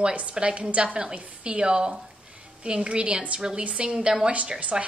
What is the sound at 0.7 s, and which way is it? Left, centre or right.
Speech, right.